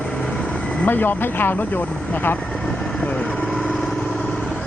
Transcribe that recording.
ไม่ยอมให้ทางรถยนต์นะครับ